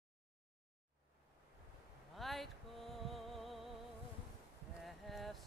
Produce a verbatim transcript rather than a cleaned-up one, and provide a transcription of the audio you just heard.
Might go.